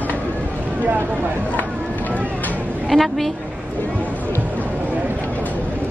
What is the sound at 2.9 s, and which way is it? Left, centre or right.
Speech, centre.